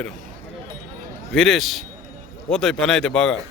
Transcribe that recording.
వీరేష్. పోతాయి పని అయితే బాగా.